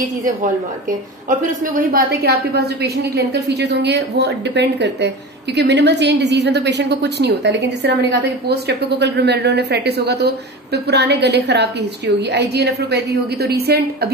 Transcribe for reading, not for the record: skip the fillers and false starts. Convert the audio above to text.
ये चीजें hall mark है। और फिर उसमें वही बात है कि आपके पास जो पेशेंट के क्लिनिकल फीचर्स होंगे वो डिपेंड करते हैं, क्योंकि minimal change disease में तो पेशेंट को कुछ नहीं होता, लेकिन जिस तरह मैंने कहा था कि post streptococcal glomerulonephritis होगा तो फिर पुराने गले खराब की हिस्ट्री होगी, आईजीए नेफ्रोपैथी होगी तो रिसेंट अभी।